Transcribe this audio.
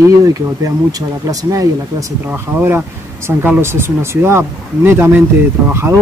Y que golpea mucho a la clase media, a la clase trabajadora. San Carlos es una ciudad netamente trabajadora.